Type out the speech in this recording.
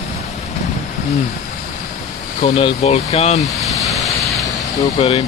Con el volcán súper.